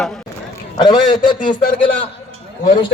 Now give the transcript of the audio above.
अरे भाई, येत्या 30 तारखेला वरिष्ठ.